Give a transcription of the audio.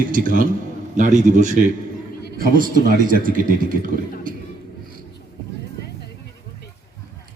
একটি গান নারী দিবসে সমস্ত নারী জাতিকে ডেডিকেট করে।